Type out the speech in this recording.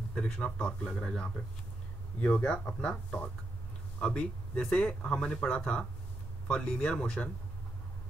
Direction of torque लग रहा है जहाँ पे, ये हो गया अपना टॉर्क। अभी जैसे हमने पढ़ा था for linear motion.